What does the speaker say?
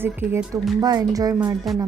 ಮ್ಯೂಸಿಕ್ಕಿಗೆ ತುಂಬ ಎಂಜಾಯ್ ಮಾಡ್ತಾ.